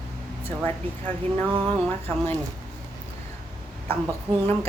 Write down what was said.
สวัสดีค่ะพี่น้องมาค่ะมื้อนี้ ตำบักหุ่งนำ